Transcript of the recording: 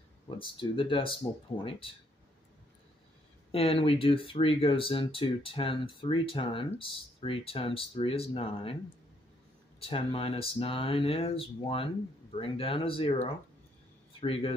Let's do the decimal point. And we do 3 goes into 10 three times. 3 times 3 is 9. 10 minus 9 is 1. Bring down a 0. 3 goes